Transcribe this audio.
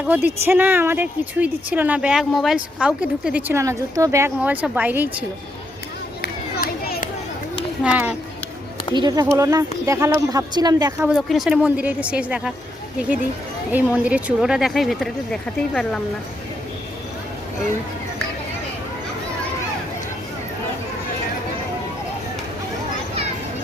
ব্যাগও দিচ্ছে না আমাদের, কিছুই দিচ্ছিল না, ব্যাগ মোবাইল কাউকে ঢুকতে দিচ্ছিল না, জুতো ব্যাগ মোবাইল সব বাইরেই ছিল। হ্যাঁ, ভিডিওটা হলো না, দেখালাম, ভাবছিলাম দেখাবো দক্ষিণেশ্বরের মন্দিরে, এটা শেষ দেখা, দেখিয়ে দিই। এই মন্দিরের চূড়োটা দেখাই, ভেতরেটা দেখাতেই পারলাম না। এই।